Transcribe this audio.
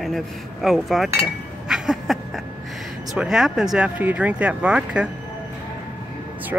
Kind of, oh, vodka. That's what happens after you drink that vodka. It's